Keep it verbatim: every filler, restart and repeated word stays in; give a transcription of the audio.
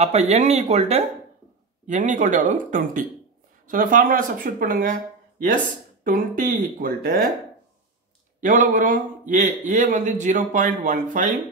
அப்போ n equal to n equal to எவ்வளவு? Twenty. So இந்த ஃபார்முலா சப்ஸ்டியூட் பண்ணுங்க. S twenty equal to எவ்வளோ வரும்? ஏ ஏ வந்து zero point one five.